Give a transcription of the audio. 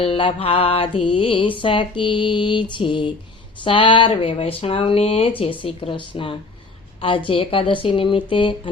વલ્લભાધીશ કી જય. સર્વે વૈષ્ણવને જય શ્રી કૃષ્ણ. આજે એકાદશી નિમિત્તે.